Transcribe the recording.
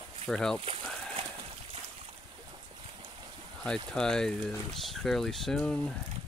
For help. High tide is fairly soon.